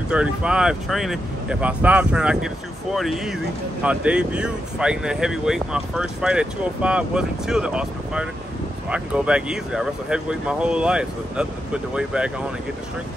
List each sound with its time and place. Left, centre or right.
0.1 s speech: centre